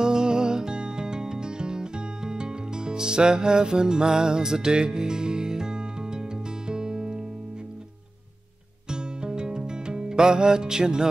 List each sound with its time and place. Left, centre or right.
0.0 s music: centre
8.9 s music: centre